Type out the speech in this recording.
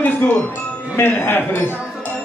Just do a minute and a half of this.